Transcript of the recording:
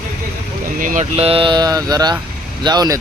तर मी म्हटलं जरा जाऊन येतो.